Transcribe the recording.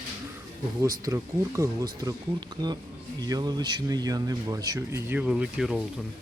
Гостра курка, гостра куртка, яловичини я не бачу. І є великий ролтон.